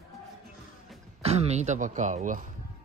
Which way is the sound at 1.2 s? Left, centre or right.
Right.